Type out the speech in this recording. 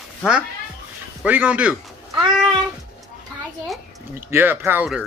Huh? What are you gonna do? Powder. Yeah, powder.